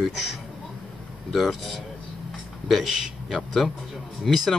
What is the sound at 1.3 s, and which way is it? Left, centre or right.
Speech, centre.